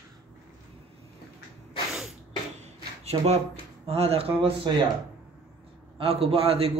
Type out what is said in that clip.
شباب هذا قفص صياد. اكو بعض يقول.